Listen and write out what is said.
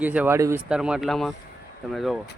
ગઈ છે વાડી વિસ્તારમાં. એટલામાં તમે જોવો.